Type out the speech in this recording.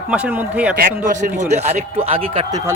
এক মাসের মধ্যেই এত সুন্দর এক মাসের মধ্যে গুটি চলে এসেছে। আরেকটু আগে কাটতে পারলে।